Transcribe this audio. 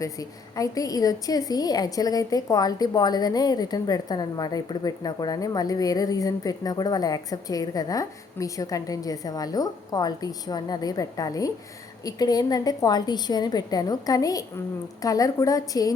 అయితే ఇది వచ్చేసి యాక్చువల్గా అయితే క్వాలిటీ బాగాలేదనే రిటర్న్ పెడతానమాట. ఎప్పుడు పెట్టినా కూడా మళ్ళీ వేరే రీజన్ పెట్టినా కూడా వాళ్ళు యాక్సెప్ట్ చేయరు కదా మీషో కంటెంట్ చేసేవాళ్ళు. క్వాలిటీ ఇష్యూ అని అదే పెట్టాలి. ఇక్కడ ఏంటంటే క్వాలిటీ ఇష్యూ అని పెట్టాను, కానీ కలర్ కూడా చేంజ్.